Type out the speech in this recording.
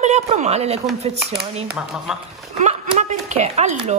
Me le apro male le confezioni. Ma perché? Allora.